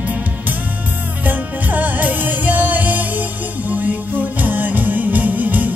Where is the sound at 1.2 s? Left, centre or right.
Right.